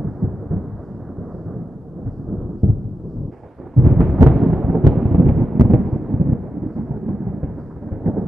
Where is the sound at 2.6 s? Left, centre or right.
Centre.